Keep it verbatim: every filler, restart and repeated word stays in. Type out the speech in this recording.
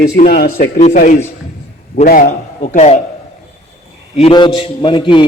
చేసిన సాక్రిఫైస్ కూడా ఒక ఈరోజు మనకి.